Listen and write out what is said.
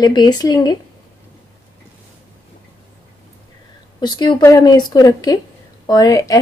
Base लेंगे, उसके ऊपर हमें इसको रख के और।